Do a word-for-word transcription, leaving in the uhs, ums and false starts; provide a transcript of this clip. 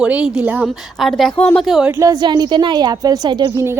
করেই দিলাম। আর দেখো, আমাকে ওয়েট লস জার্নিতে না এই Apple cider vinegar.